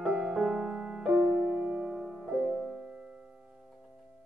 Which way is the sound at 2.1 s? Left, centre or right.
Centre.